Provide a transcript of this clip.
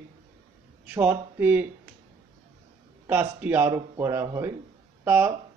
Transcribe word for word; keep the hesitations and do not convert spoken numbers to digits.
শর্তে কাজটি আরোপ করা হয় তা।